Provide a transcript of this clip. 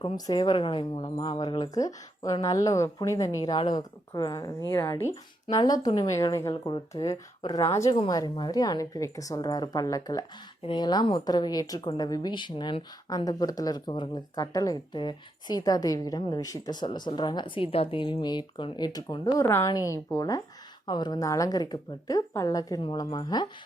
சேவர்களை மூலமாக அவர்களுக்கு ஒரு நல்ல புனித நீரால் நீராடி நல்ல துணிமணிகள் கொடுத்து ஒரு ராஜகுமாரி மாதிரி அனுப்பி வைக்க சொல்கிறாரு பல்லக்கில். இதையெல்லாம் உத்தரவை ஏற்றுக்கொண்ட விபீஷணன் அந்த புறத்தில் இருக்கவர்களுக்கு கட்டளையிட்டு சீதாதேவியிடம் இந்த விஷயத்தை சொல்ல சொல்கிறாங்க. சீதாதேவியும் ஏற்றுக்கொண்டு ஒரு ராணியை போல் அவர் வந்து அலங்கரிக்கப்பட்டு பல்லக்கின் மூலமாக.